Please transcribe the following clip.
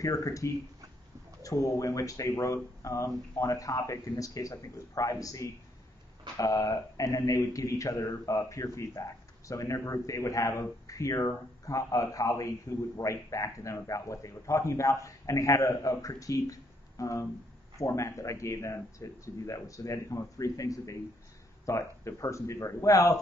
Peer critique tool in which they wrote on a topic. In this case, I think it was privacy. And then they would give each other peer feedback. So in their group, they would have a peer colleague who would write back to them about what they were talking about. And they had a critique format that I gave them to do that with. So they had to come up with three things that they thought the person did very well,